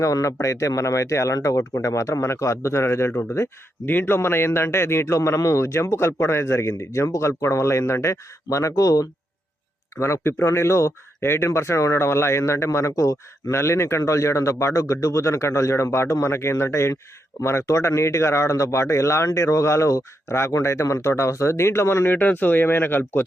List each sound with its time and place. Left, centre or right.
0.0 s speech: left
10.0 s speech: left